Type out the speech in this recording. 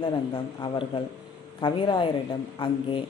ரங்கம் அவர்கள் கவிராயரிடம் அங்கே.